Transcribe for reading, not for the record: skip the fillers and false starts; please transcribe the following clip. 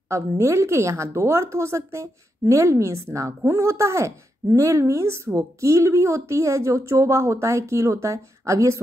अब नेल के यहाँ दो अर्थ हो सकते हैं। नेल मीन्स नाखून होता है, नेल मीन्स वो कील भी होती है, जो चोबा होता है, कील होता है। अब ये।